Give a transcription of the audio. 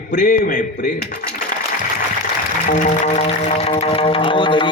प्रेम आहे, प्रेम. भावधरी.